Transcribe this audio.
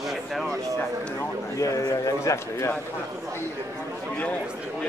They are actually that good, aren't they? Yeah, exactly, yeah. Yeah.